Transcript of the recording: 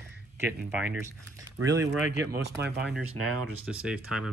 Getting binders. Really, where I get most of my binders now, just to save time and